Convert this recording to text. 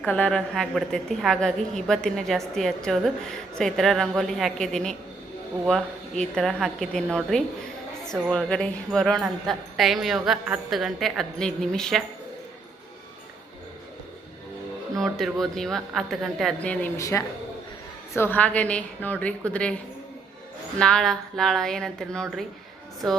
Colour ಆಗಿಬಿಡ್ತೈತಿ. ಹಾಗಾಗಿ ಇಬ್ಬತ್ತಿನೇ ಜಾಸ್ತಿ ಹಚ್ಚೋದು. ಸೊ ಈ ಥರ ರಂಗೋಲಿ ಹಾಕಿದ್ದೀನಿ, ಹೂವು ಈ ಥರ ಹಾಕಿದ್ದೀನಿ ನೋಡಿರಿ. ಸೊ ಒಳಗಡೆ ಬರೋಣ ಅಂತ. ಟೈಮ್ ಇವಾಗ 10 ಗಂಟೆ 15 ನಿಮಿಷ ನೋಡ್ತಿರ್ಬೋದು ನೀವು, 10 ಗಂಟೆ 15 ನಿಮಿಷ. ಸೊ ಹಾಗೇ ನೋಡಿರಿ, ಕುದುರೆ ನಾಳ ಲಾಳ ಏನಂತೀರಿ ನೋಡಿರಿ. ಸೊ.